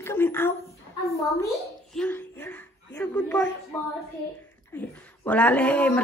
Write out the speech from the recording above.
Coming out. And mommy? Yeah, good boy. Walaalahay.